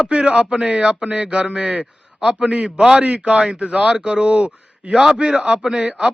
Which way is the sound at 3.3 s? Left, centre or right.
Right.